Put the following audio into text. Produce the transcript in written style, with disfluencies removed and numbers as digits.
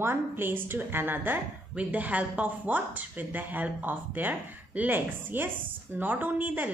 One place to another with the help of what? With the help of their legs. Yes, not only the